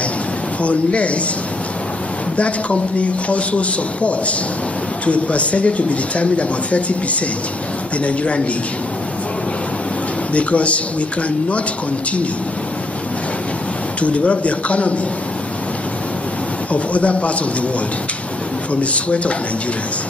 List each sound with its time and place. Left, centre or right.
0.6 s a man's voice: left
2.3 s a man's voice: left
8.0 s a man's voice: left
10.3 s a man's voice: left
14.0 s a man's voice: left
16.7 s a man's voice: left
18.8 s a man's voice: left